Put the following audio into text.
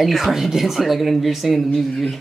And you started dancing like Ranveer Singh in the music video.